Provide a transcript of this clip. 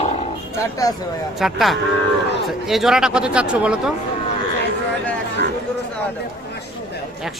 চারটা আছে ভাইয়া। চারটা। আচ্ছা, এই জোড়াটা কত চাচ্ছ বলো তো?